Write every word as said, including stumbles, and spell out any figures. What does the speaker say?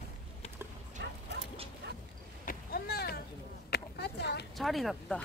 엄마, 가자. 자리 났다.